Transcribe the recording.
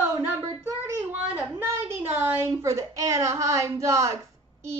Number 31 of 99 for the Anaheim Ducks,